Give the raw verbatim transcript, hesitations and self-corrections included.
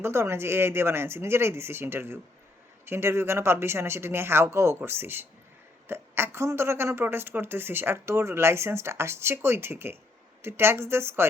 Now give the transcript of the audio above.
বলতে পারবো না যে এআই দিয়ে বানাই আনছি, নিজেরাই দিছিস ইন্টারভিউ। সে ইন্টারভিউ কেন পাবলিশ হয় না সেটা নিয়ে হ্যাওকাও করছিস। তো এখন তোরা কেন প্রোটেস্ট করতেছিস? আর তোর লাইসেন্সটা আসছে কই থেকে? তুই ট্যাক্স দেস কয়?